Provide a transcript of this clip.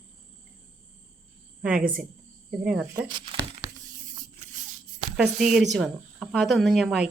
Magazine ഇതിനകത്ത് പ്രസിദ്ധീകരിച്ച് വന്നു. അപ്പോൾ അതൊന്നും ഞാൻ.